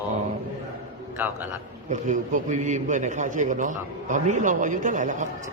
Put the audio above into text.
9 กะรัต ก็คือพวกพี่ๆเพื่อนในค่ายช่วยกันเนาะ ครับ ตอนนี้เราอายุเท่าไหร่แล้วครับ